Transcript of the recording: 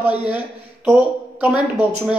आई है तो comment box में।